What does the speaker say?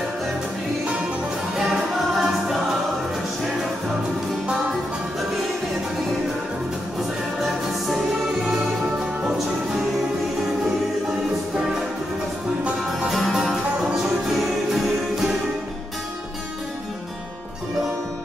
Left to me? Yeah, my last dollar, share no company. Looking in the mirror, what's there left to see? Won't you hear, hear, hear this rambler's plea? Won't you hear, hear, hear?